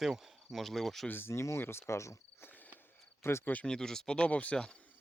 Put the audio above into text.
Можливо, щось зніму і розкажу. Оприскувач мені дуже сподобався.